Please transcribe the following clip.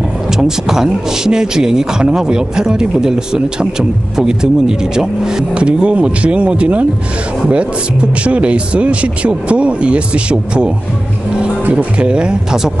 정숙한 시내 주행이 가능하고요. 페라리 모델로서는 참 좀 보기 드문 일이죠. 그리고 뭐 주행 모드는 wet, 스포츠, 레이스, city off, ESC off 이렇게 다섯.